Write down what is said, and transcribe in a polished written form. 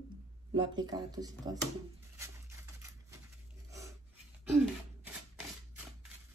Lo aplicas a tu situación.